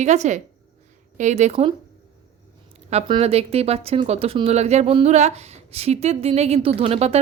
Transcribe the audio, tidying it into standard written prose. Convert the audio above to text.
ঠিক আছে? এই দেখুন, আপনারা দেখতেই পাচ্ছেন কত সুন্দর লাগছে। আর বন্ধুরা, শীতের দিনে কিন্তু ধনেপাতার